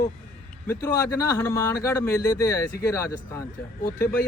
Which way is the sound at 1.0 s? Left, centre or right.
Centre.